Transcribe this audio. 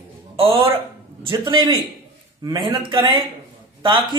और जितने भी मेहनत करें ताकि।